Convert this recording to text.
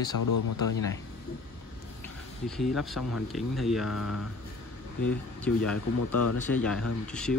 Sau đuôi motor như này. Thì khi lắp xong hoàn chỉnh thì cái chiều dài của motor nó sẽ dài hơn một chút xíu.